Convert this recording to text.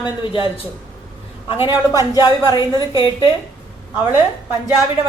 വിചാരിച്ചു. അങ്ങനെ അവൾ പഞ്ചാബി പറയുന്നത് കേട്ട് അവള് പഞ്ചാബിയുടെ